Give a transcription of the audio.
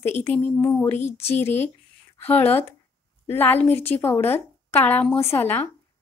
इथे मी मोहरी, जिरे, हळद, लाल मिरची पावडर, काळा मसाला.